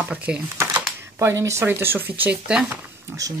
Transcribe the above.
Perché poi le mie solite sofficette, adesso.